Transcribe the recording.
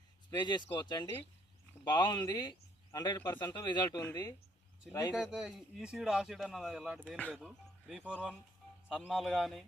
Spray చేసుకోవచ్చండి. బాగుంది, 100% result ఉంది. చిల్లికి అయితే ఈ సీడ్ ఆ సీడ్ అన్నది ఎలాంటిది ఏం లేదు. 341 సన్నాలు కానీ.